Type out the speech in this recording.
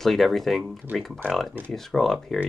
Delete everything, recompile it. And if you scroll up here,